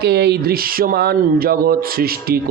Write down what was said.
এই দৃশ্যমান জগৎ সৃষ্টি।